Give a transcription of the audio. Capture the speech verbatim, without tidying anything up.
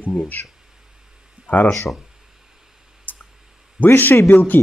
Меньше. Хорошо. Высшие белки.